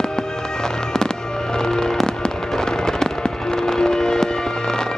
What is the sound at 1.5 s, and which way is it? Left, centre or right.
Fireworks, centre.